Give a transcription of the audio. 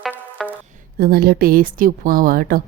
ഇത് നല്ല ടേസ്റ്റി ഉപ്പുമാവാണ് കേട്ടോ.